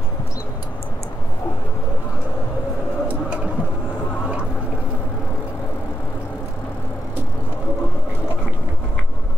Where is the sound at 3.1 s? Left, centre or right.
Centre.